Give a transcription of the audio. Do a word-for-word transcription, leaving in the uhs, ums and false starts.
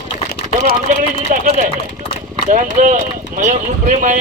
त्यामुळे आमच्याकडे जी ताकद आहे, सरांचं माझ्यावर खूप प्रेम आहे.